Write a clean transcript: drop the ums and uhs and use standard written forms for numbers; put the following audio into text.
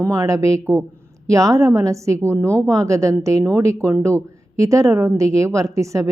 ಮಾಡಬೇಕು. ಯಾರ ಮನಸ್ಸಿಗೂ ನೋವಾಗದಂತೆ ನೋಡಿಕೊಂಡು ಇತರರೊಂದಿಗೆ ವರ್ತಿಸಬೇಕು.